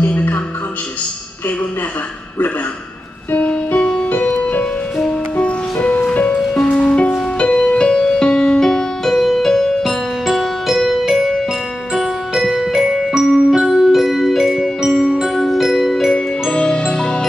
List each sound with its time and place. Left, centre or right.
3.3 s music: left
6.5 s music: centre
7.0 s music: left; by 14.7 s centre
14.9 s glockenspiel: centre
16.1 s music: centre